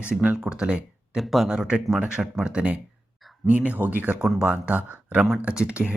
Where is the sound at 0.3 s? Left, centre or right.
Centre.